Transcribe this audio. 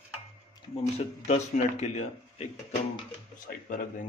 हम इसे 10 मिनट के लिए एकदम साइड पर रख देंगे।